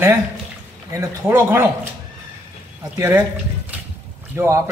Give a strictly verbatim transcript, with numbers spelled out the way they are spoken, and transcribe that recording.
અને એને થોડો ઘણો અત્યારે જો આપણે.